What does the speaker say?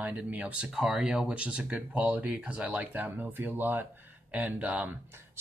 Reminded me of Sicario, which is a good quality because I like that movie a lot. And